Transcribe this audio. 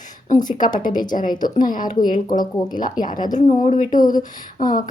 ನಂಗೆ ಸಿಕ್ಕಾಪಟ್ಟೆ ಬೇಜಾರಾಯಿತು. ನಾನು ಯಾರಿಗೂ ಹೇಳ್ಕೊಳಕ್ಕೆ ಹೋಗಿಲ್ಲ. ಯಾರಾದರೂ ನೋಡಿಬಿಟ್ಟು.